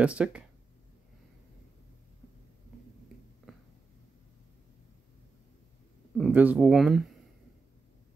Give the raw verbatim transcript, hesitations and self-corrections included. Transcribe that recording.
Mystic. Invisible Woman.